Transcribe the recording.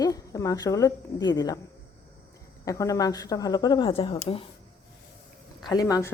মাংসগুলো দিয়ে দিলাম। এখন মাংসটা ভালো করে ভাজা হবে। খালি মাংস।